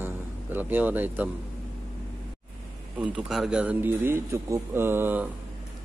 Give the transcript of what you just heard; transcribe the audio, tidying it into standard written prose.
Peleknya warna hitam. Untuk harga sendiri cukup.